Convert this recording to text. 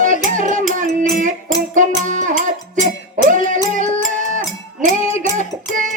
ಮನ್ನೆ ಕುಂಕುಮ ಹಚ್ಚಿ ಉಳಲೆಲ್ಲ ನೀ ಗಚ್ಚಿ.